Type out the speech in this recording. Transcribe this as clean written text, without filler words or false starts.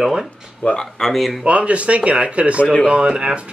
Going? What? I mean... Well, I'm just thinking I could have still gone after.